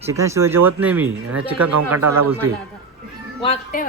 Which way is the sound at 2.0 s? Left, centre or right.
Right.